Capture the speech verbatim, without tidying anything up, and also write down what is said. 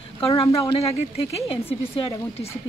কারণ আমরা অনেক আগে থেকেই এনসিপিসিআর এবং টিসিপি।